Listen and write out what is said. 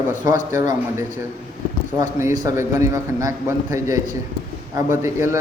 શ્વાસ ચડવા માંડે છે. શ્વાસને હિસાબે ઘણી વખત નાક બંધ થઈ જાય છે. આ બધી.